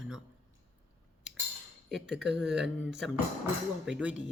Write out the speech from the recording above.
เนาะ เฮ็ดแต่ก็คืออันสำเร็จลุล่วงไปด้วยดี